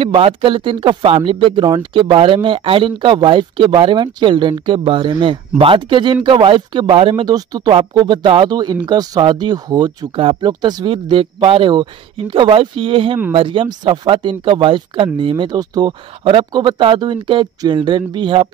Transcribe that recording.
बात कर लेते हैं इनका फैमिली बैकग्राउंड के बारे में एंड इनका वाइफ के बारे में एंड चिल्ड्रन के बारे में। बात किया जाए इनका वाइफ के बारे में दोस्तों, तो आपको बता दूं इनका शादी हो चुका है। आप लोग तस्वीर देख पा रहे हो, इनका वाइफ ये है मरियम सफ़त, इनका वाइफ का नेम है दोस्तों। और आपको बता दूं इनका एक चिल्ड्रन भी है। आप